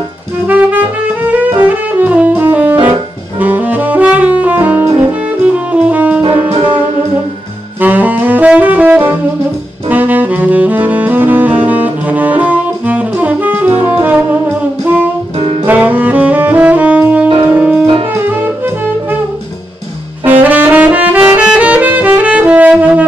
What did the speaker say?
(no speech)